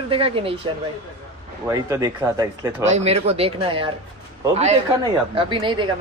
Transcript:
देखा कि नहीं ईशान भाई? वही तो देख रहा था, इसलिए थोड़ा भाई मेरे को देखना है यार। वो भी देखा नहीं आपने? अभी नहीं देखा।